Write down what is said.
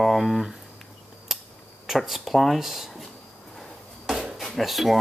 From Tractor Supplies. This